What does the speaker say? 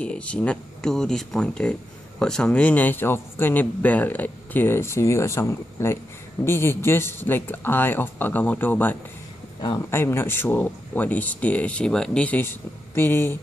Actually not too disappointed. Got some really nice of kind of bell right here. So we got some like this is just like eye of Agamotto, but I'm not sure what is this actually, but this is pretty